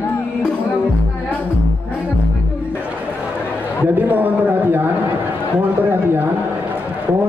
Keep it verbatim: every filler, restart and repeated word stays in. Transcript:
Jadi mohon perhatian, mohon perhatian, mohon.